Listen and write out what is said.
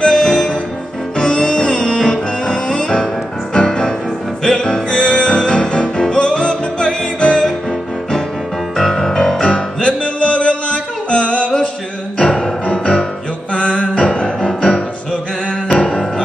Feeling good, hold me, baby. Let me love you like a lover should. You're fine, so kind.